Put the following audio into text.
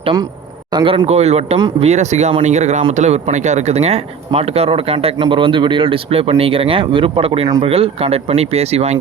சங்கரன் கோவில் வட்டம் வீரசிகாமணிங்கிற கிராமத்தில் விற்பனைக்காக இருக்குதுங்க. மாட்டுக்காரோட கான்டாக்ட் நம்பர் வந்து வீடியோவில் டிஸ்பிளே பண்ணிக்கிறேங்க. விருப்பப்படக்கூடிய நண்பர்கள் கான்டாக்ட் பண்ணி பேசி வாங்கி.